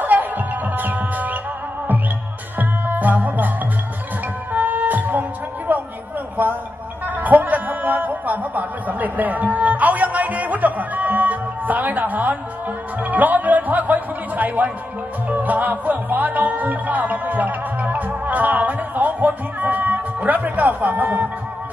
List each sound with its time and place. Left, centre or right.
0.0 s music: right
2.6 s music: right
5.7 s a sound: right
9.6 s music: right